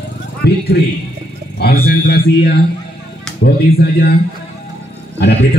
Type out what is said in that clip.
Fikri konsentrasi ya, Roti saja. Ada Peter.